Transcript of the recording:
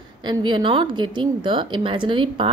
and we are not getting the imaginary part.